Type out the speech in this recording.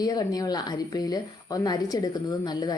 കണ്ണിയുള്ള അരിപ്പയിൽ ഒന്ന് അരിച്ചെടുക്കുന്നത് നല്ലതായിരിക്കും.